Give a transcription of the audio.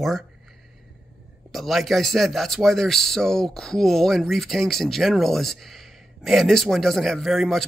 But like I said, that's why they're so cool, and reef tanks in general is, man, this one doesn't have very much